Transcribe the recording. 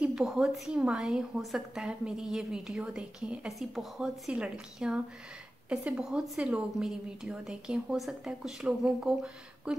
बहुत सी माएँ हो सकता है मेरी ये वीडियो देखें, ऐसी बहुत सी लड़कियाँ, ऐसे बहुत से लोग मेरी वीडियो देखें। हो सकता है कुछ लोगों को कोई।